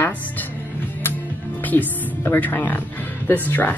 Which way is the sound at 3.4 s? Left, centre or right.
Left.